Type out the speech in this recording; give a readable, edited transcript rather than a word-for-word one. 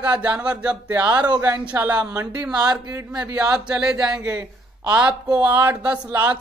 का जानवर जब तैयार होगा इंशाल्लाह मंडी मार्केट में भी आप चले जाएंगे, आपको 8-10 लाख।